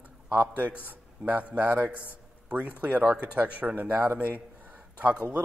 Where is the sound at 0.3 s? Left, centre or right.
Right.